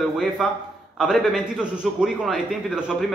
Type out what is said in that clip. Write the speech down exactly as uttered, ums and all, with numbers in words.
UEFA, avrebbe mentito sul suo curriculum ai tempi della sua prima